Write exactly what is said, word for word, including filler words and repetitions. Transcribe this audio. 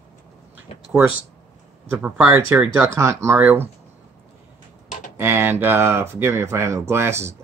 Of course, the proprietary Duck Hunt Mario. And uh, forgive me if I have no glasses.